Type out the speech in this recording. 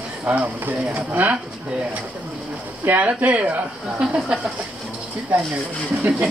อ้าวมันเท่ไงครับ ฮะ มันเท่ไงครับ แก่แล้วเท่เหรอ คิดได้ไงวะเนี่ย